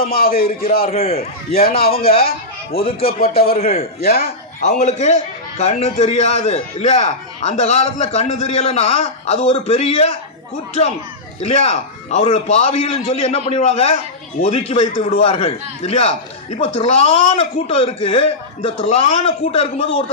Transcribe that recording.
இருக்கிறார்கள். ஏன்னா அவங்க ஒதுக்கப்பட்டவர்கள். ஏன்? அவங்களுக்கு கண்ணு தெரியாது இல்லையா? அந்த காலத்துல கண்ணு தெரியலைன்னா அது ஒரு பெரிய குற்றம் இல்லையா? அவர்கள் பாவிகள்னு சொல்லி என்ன பண்ணிடுவாங்க? ஒதுக்கி வைத்து விடுவார்கள் இல்லையா? இப்போ திரளான கூட்டம் இருக்கு. இந்த திரளான கூட்டம் இருக்கும்போது ஒருத்தர்